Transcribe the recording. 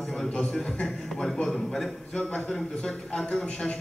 ولی تاثیر ولی بازم ولی زیاد وقت داریم دوستا هر کدام 6.